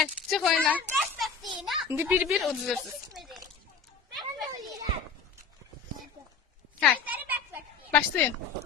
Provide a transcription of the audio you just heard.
Çıx oyuna. İndi bir-bir uduzursunuz. Hə. Başlayın.